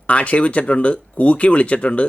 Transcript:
ആക്ഷേപിച്ചിട്ടുണ്ട്, കൂക്കി വിളിച്ചിട്ടുണ്ട്.